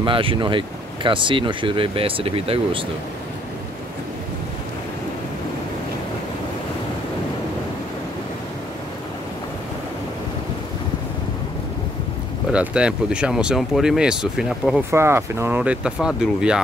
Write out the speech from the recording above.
Immagino che casino ci dovrebbe essere qui d'agosto. Ora il tempo, diciamo, si è un po' rimesso, fino a poco fa, fino a un'oretta fa, diluviava.